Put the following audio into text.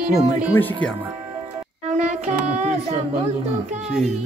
Come si chiama? Una casa molto carina. Sì.